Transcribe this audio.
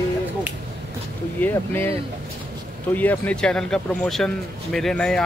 तो ये अपने चैनल का प्रमोशन मेरे नए।